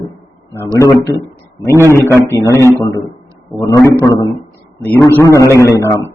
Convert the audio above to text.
நாம் விடுபட்டு மெய்ஞானிகள் காட்டிய நிலையில் கொண்டு ஒவ்வொரு நொடிப்பொழுதும் இந்த இருள் சூழ்ந்த நிலைகளை நாம்.